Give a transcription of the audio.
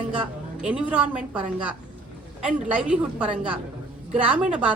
Environment పరంగా and livelihood పరంగా గ్రామీణ.